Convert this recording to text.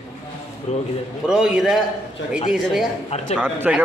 புரோகித வைதிக சபையா? அர்ச்சக.